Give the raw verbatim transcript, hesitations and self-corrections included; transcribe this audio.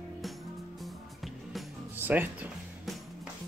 Certo?